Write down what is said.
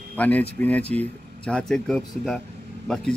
पाण्याची, पिण्याची, चहाचे कपसुद्धा बाकी.